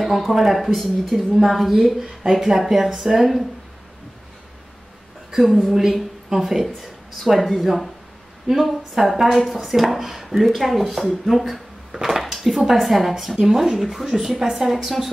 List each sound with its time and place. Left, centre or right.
0.3 s a woman's voice: centre
5.3 s a woman's voice: centre
8.5 s a woman's voice: centre
11.9 s speech: right
12.4 s speech: centre
13.7 s a woman's voice: centre
14.1 s speech: centre